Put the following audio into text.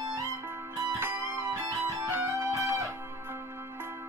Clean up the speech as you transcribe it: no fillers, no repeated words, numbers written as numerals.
(no speech)